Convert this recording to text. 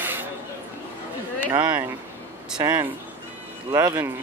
9, 10, 11.